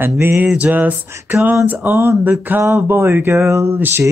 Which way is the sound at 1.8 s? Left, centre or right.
Right.